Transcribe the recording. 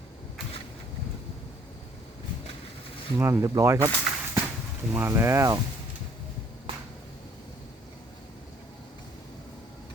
นั่นเรียบร้อยครับ ลงมาแล้ว